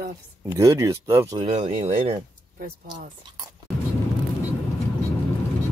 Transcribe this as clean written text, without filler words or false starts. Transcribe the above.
Good your stuff so you don't eat later. Press pause.